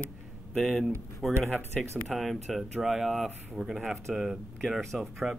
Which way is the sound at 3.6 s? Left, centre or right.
Centre.